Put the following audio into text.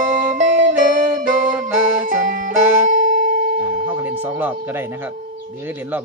มีเรโดลาซอลลา เฮาก็เล่นสองรอบก็ได้นะครับ หรือเล่นรอบ